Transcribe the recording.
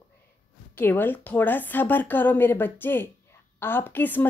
केवल थोड़ा सब्र करो मेरे बच्चे, आपकी।